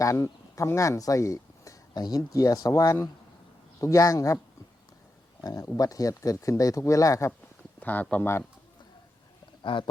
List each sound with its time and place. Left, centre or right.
0.0 s speech: left
1.9 s speech: left
5.4 s speech: left
7.8 s speech: left
9.7 s speech: left